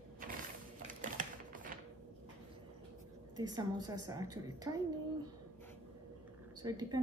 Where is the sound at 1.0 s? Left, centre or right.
Right.